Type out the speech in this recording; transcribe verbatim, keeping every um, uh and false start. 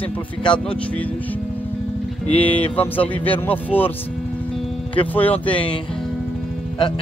Simplificado noutros vídeos. E vamos ali ver uma flor que foi ontem.